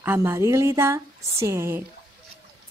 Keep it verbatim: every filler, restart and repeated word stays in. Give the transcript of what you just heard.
Amaryllidaceae.